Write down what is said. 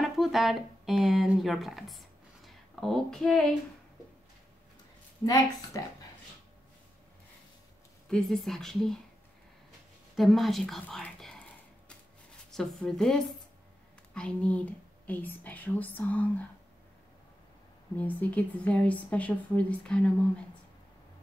To put that in your plants. Okay, next step. This is actually the magical part. So for this, I need a special song. Music is very special for this kind of moments.